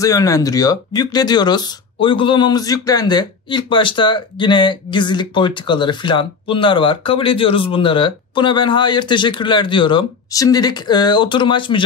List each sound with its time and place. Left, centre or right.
0.0 s speech: centre